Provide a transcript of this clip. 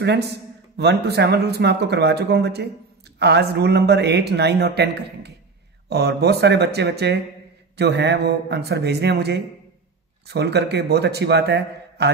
Students 1 to 7 rules मैं आपको करवा चुका हूं बच्चे। आज रूल नंबर 8, 9 और 10 करेंगे और बहुत सारे बच्चे जो हैं वो आंसर भेज रहे हैं मुझे सोल्व करके, बहुत अच्छी बात है। आज।